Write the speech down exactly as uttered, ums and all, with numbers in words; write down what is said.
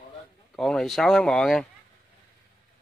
Con này sáu tháng bò nha.